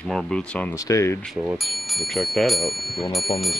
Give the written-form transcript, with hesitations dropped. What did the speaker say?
More booths on the stage, so let's go check that out. Going up on the